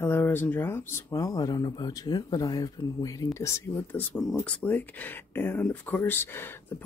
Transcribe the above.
Hello, Resin Drops. Well, I don't know about you, but I have been waiting to see what this one looks like. And of course, the